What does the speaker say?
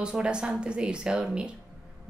2 horas antes de irse a dormir.